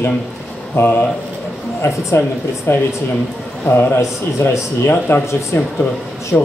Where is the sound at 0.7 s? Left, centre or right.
Left.